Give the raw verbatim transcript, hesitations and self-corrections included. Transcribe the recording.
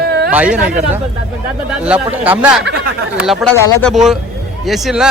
भाई आहे ना इकडचा. लपडा थांब ना, लपडा झाला तर बोल येशील ना.